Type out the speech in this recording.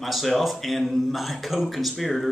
Myself and my co-conspirator,